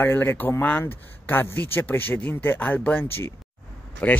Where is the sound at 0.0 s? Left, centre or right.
Left.